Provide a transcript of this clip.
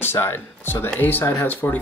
Side. So the A side has 40.